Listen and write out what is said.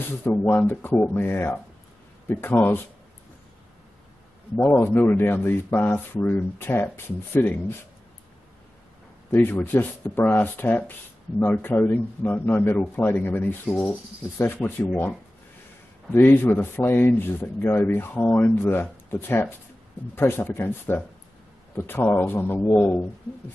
This is the one that caught me out, because while I was melting down these bathroom taps and fittings, these were just the brass taps, no coating, no metal plating of any sort, if that's what you want. These were the flanges that go behind the taps and press up against the tiles on the wall.